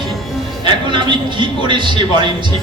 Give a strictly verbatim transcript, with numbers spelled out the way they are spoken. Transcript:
এখন আমি কি করে সে বাড়ির ঠিক।